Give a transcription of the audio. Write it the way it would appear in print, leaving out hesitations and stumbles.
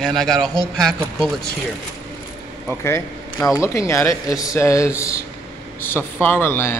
And I got a whole pack of bullets here. Okay, now looking at it, it says Safariland.